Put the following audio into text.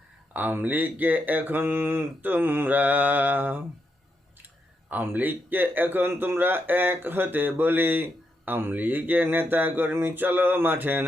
আমলিগকে এখন তোমরা এক হতে বলি, আমলিগের নেতা কর্মী চলো মাঠে।